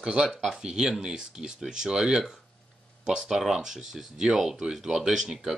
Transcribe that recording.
Сказать, офигенный эскиз. То есть человек, постаравшись, сделал, то есть 2D-шник.